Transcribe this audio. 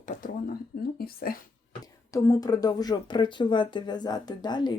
Патрона, ну і все. Тому продовжу працювати, в'язати далі.